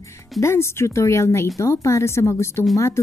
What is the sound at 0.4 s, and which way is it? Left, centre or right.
A woman's voice, left.